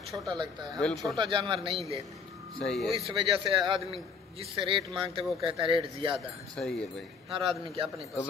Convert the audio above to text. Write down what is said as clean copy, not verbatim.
छोटा लगता है, हम छोटा जानवर नहीं लेते। सही है। इस वजह से आदमी जिससे रेट मांगते वो कहता है रेट ज्यादा है। सही है भाई, हर आदमी की अपनी। तो।